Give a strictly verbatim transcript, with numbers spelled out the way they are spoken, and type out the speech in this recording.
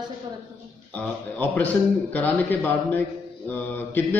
Operation कराने के बाद में आ, कितने?